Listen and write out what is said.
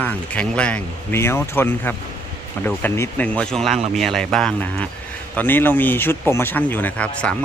แข็งแรงเหนียวทนครับ มาดูกันนิดนึงว่าช่วงล่างเรามีอะไรบ้างนะฮะ ตอนนี้เรามีชุดโปรโมชั่นอยู่นะครับ